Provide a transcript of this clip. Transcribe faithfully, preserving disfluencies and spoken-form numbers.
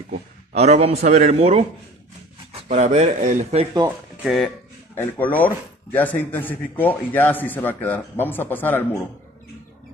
Ahora vamos a ver el muro para ver el efecto que el color ya se intensificó y ya así se va a quedar. Vamos a pasar al muro.